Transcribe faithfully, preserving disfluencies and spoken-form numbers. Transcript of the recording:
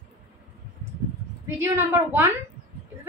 Video number one.